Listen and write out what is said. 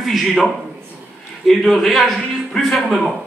Vigilant et de réagir plus fermement.